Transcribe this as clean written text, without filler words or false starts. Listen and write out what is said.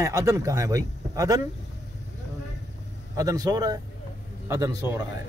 अदन कहाँ है भाई? अदन, अदन सो रहा है, अदन सो रहा है।